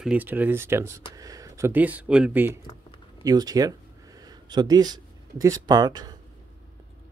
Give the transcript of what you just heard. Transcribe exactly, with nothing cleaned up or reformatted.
Least resistance. So this will be used here. So this this part.